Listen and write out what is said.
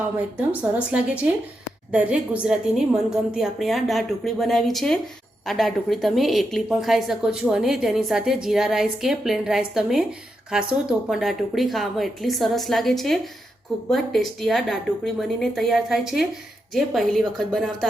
ખાવામાં એકદમ સરસ લાગે છે. દરેક ગુજરાતીની મનગમતી આપણે આ દાળ ઢોકળી બનાવી છે. આ દાળ ઢોકળી તમે એકલી પણ ખાઈ શકો છો અને તેની સાથે જીરા રાઈસ કે પ્લેન રાઈસ તમે ખાશો તો પણ દાળ ઢોકળી ખાવામાં એટલી સરસ લાગે છે. ખૂબ જ ટેસ્ટી આ દાળ ઢોકળી બનીને તૈયાર થાય છે, જે પહેલી વખત બનાવતા.